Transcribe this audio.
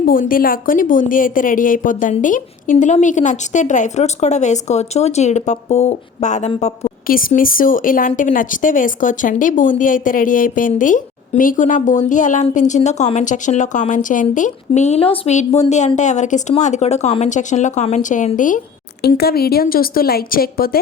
బూందీ లాక్కొని బూందీ అయితే రెడీ అయిపోద్దండి. ఇందులో మీకు నచ్చితే డ్రై ఫ్రూట్స్ కూడా వేసుకోవచ్చు. జీడిపప్పు, బాదం పప్పు, కిస్మిస్ ఇలాంటివి నచ్చితే వేసుకోవచ్చండి. బూందీ అయితే రెడీ అయిపోయింది. మీకు నా బూందీ ఎలా అనిపించిందో కామెంట్ సెక్షన్లో కామెంట్ చేయండి. మీలో స్వీట్ బూందీ అంటే ఎవరికి ఇష్టమో అది కూడా కామెంట్ సెక్షన్లో కామెంట్ చేయండి. ఇంకా వీడియోని చూస్తూ లైక్ చేయకపోతే